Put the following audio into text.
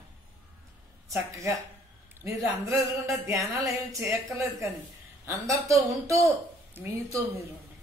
చక్కగా మీరు అందరూ ఎదురుగుండా ధ్యానాలు ఏమి చేయక్కర్లేదు, కానీ అందరితో ఉంటూ మీతో మీరు ఉండండి.